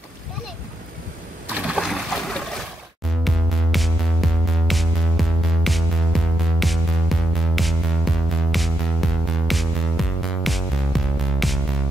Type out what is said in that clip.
(no speech)